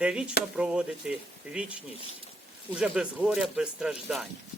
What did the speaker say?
Де вічно проводити вічність, уже без горя, без страждань.